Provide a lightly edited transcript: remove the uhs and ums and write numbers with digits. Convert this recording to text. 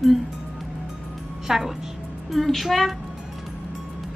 下个问题。说呀。